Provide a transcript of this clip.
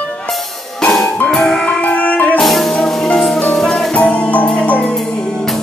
There's got to be somebody.